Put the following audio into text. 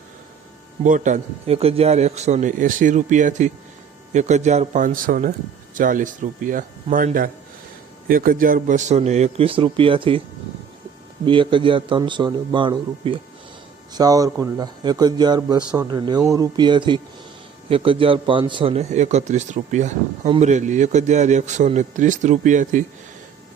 બોટાદ 1180 રૂપિયાથી 1540 રૂપિયા. માંડલ 1221 રૂપિયાથી 1392 રૂપિયા. સાવરકુંડલા 1290 રૂપિયાથી 1531 રૂપિયા. અમરેલી 1130 રૂપિયાથી.